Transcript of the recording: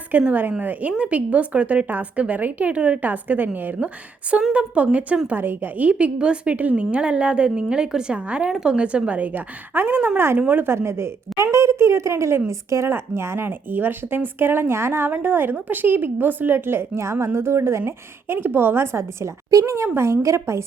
Task എന്ന് പറയുന്നത് ഇന്ന് ബിഗ് ബോസ് കൊടുത്തൊരു ടാസ്ക് വെറൈറ്റി ആയിട്ടുള്ളൊരു ടാസ്ക് തന്നെയായിരുന്നു. സ്വന്തം പൊങ്ങച്ചം പറയുക. ഈ ബിഗ് ബോസ് വീട്ടിൽ നിങ്ങളല്ലാതെ നിങ്ങളെക്കുറിച്ച് ആരാണ് പൊങ്ങച്ചം പറയുക? അങ്ങനെ നമ്മുടെ അനുമോള് പറഞ്ഞത് 2022 മിസ് കേരള ഞാനാണ്. ഈ വർഷത്തെ മിസ് കേരള ഞാനാവേണ്ടതായിരുന്നു. പക്ഷേ ഈ ബിഗ് ബോസ് വീട്ടിൽ ഞാൻ വന്നതുകൊണ്ട് തന്നെ എനിക്ക് പോകാൻ സാധിച്ചില്ല. പിന്നെ ഞാൻ ഭയങ്കര പൈസ.